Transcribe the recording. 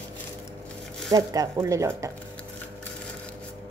വെക്കാം ഉള്ളിലോട്ട്.